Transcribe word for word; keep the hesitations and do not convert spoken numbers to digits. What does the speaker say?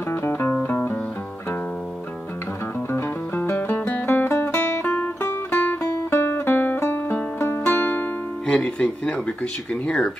Handy thing to know because you can hear if